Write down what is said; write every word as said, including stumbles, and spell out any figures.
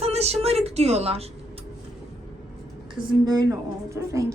Sana şımarık diyorlar. Kızım böyle oldu. Rengi.